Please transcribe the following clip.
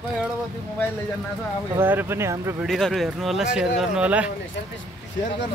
तपाईँहरू पनि हाम्रो भिडियोहरू हेर्नुहोला, सेयर गर्नुहोला।